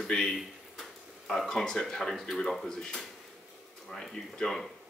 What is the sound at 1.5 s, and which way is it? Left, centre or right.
Speech, centre.